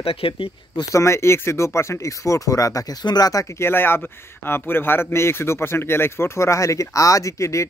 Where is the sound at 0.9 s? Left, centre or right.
Left.